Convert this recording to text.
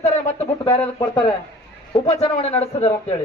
ಮತ್ತೆ ಬಿಟ್ಟು ಬೇರೆ ಬರ್ತಾರೆ, ಉಪಚುನಾವಣೆ ನಡೆಸ್ತಿದಾರೆ ಅಂತೇಳಿ.